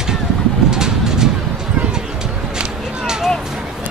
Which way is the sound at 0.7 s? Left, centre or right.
Right.